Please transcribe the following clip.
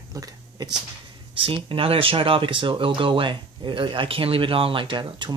Look, it's, see, and now I gotta shut it off because it'll go away. I can't leave it on like that too.